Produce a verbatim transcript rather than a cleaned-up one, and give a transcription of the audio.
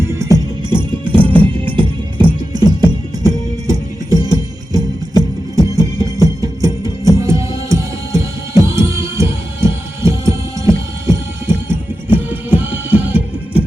(no speech)